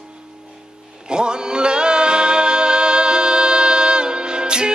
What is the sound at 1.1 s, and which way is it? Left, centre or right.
Music, right.